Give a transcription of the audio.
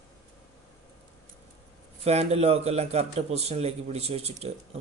ഫാനിന്റെ ലോക്കെല്ലാം കറക്റ്റ് പൊസിഷനിലേക്ക് പിടിച്ചു വെച്ചിട്ട്.